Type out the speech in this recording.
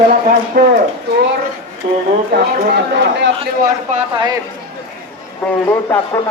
चला फास्ट. चोर पेढे टाकू नका. लोंढे आपली वाट पाहत आहेत. पेढे टाकू.